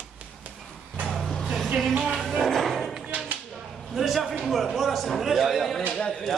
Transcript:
Keni marrë Ndreqa figura, ora se ndreqa. Ja, ja.